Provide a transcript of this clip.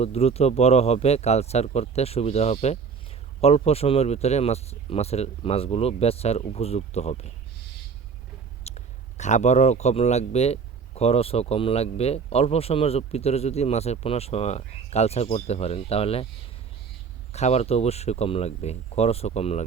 দ্রুত বড় হবে, কালচার করতে সুবিধা হবে, অল্প সময়ের ভিতরে মাছগুলো বেচার উপযুক্ত হবে। খাবারও কম লাগবে, খরচও কম লাগবে। অল্প সময়ের ভিতরে যদি মাছের পোনা কালচার করতে পারেন তাহলে খাবার তো অবশ্যই কম লাগবে, খরচও কম লাগবে।